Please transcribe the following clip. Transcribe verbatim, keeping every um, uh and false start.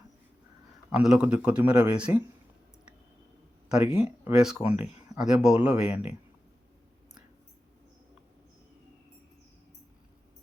అందులో కొద్ది కొత్తిమీర వేసి తరిగి వేసుకోండి. అదే బౌల్లో వేయండి.